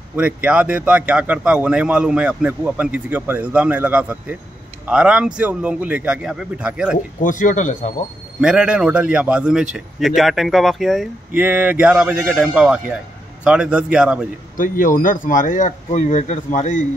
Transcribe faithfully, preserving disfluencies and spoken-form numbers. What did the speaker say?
उन्हें क्या देता क्या करता वो नहीं मालूम है अपने को, अपन किसी के ऊपर इल्ज़ाम नहीं लगा सकते। आराम से उन लोगों को लेके आके यहाँ पे बिठा के रखे। कौन सी होटल है साहब? मेरिडियन होटल यहाँ बाजू में छे। ये क्या टाइम का वाकया है? ये ग्यारह बजे के टाइम का वाकया है, साढ़े दस ग्यारह बजे। तो ये ओनर्स मारे या कोई वेटर्स मारे?